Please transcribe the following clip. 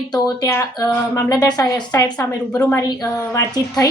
તો ત્યાં મામલતદાર સાહેબ સામે રૂબરૂ મારી વાતચીત થઈ.